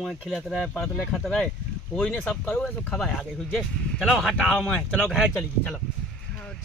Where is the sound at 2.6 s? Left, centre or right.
Centre.